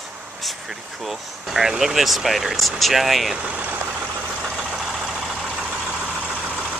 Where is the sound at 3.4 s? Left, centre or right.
Right.